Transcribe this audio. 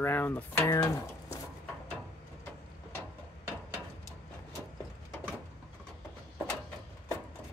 Around the fan.